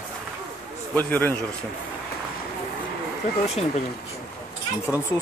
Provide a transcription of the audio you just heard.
Свази Рейнджерсы. Это вообще непонятно. Ну, француз.